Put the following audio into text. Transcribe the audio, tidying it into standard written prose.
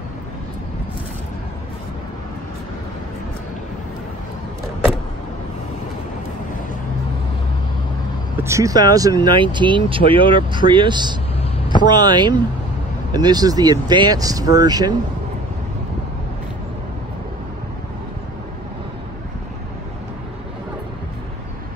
A 2019 Toyota Prius Prime, and this is the advanced version.